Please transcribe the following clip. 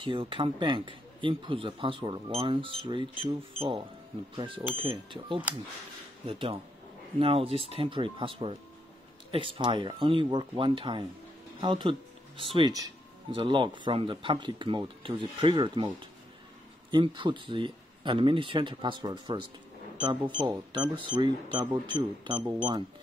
To come back, input the password 1324 and press OK to open the door. Now this temporary password expire, only work one time. How to switch the lock from the public mode to the private mode? Input the administrator password first, 44332211.